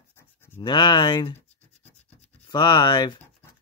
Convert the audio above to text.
9, 5.